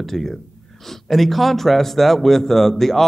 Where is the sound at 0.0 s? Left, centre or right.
Centre.